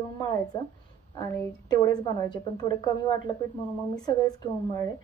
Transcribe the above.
घेऊन मळायचं आणि तेवढेच बनवायचे, पण थोडे कमी वाटलं पीठ म्हणून मग मी सगळेच घेऊन मळले.